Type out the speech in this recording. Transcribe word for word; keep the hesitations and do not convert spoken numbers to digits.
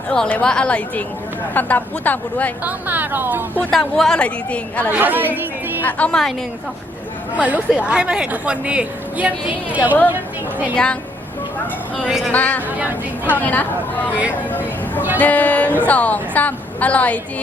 บอกเลยว่าอร่อยจริงทำตามพูดตามกูด้วย ต้องมาลอง พูดตามกูว่าอร่อยจริงๆอร่อยจริงๆอ่ะเอาใหม่หนึ่งสองเหมือนลูกเสือ ให้มาเห็นทุกคนดิ เยี่ยมจริง เดี๋ยวเพิ่งเห็นยัง มาทำไงนะหนึ่งสองสามอร่อยจริง